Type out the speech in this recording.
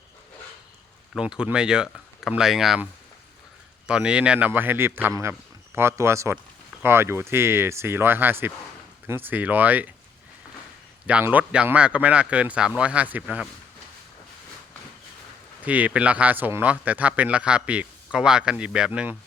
ลงทุนไม่เยอะกำไรงาม ตอนนี้แนะนำว่าให้รีบทำครับ เพราะตัวสดก็อยู่ที่ 450 ถึง 400 อย่างลดอย่างมากก็ไม่น่าเกิน 350 นะครับ ที่เป็นราคาส่งเนาะแต่ถ้าเป็นราคาปลีกก็ว่ากันอีกแบบหนึ่ง